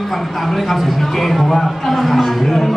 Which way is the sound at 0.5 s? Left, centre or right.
Centre.